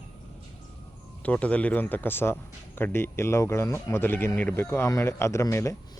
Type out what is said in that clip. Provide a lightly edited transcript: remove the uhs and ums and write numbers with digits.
ತೋಟದಲ್ಲಿರುವಂಥ ಕಸ ಕಡ್ಡಿ ಎಲ್ಲವುಗಳನ್ನು ಮೊದಲಿಗೆ ನೀಡಬೇಕು. ಆಮೇಲೆ ಅದರ ಮೇಲೆ.